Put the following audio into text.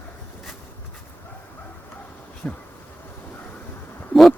Все. Вот.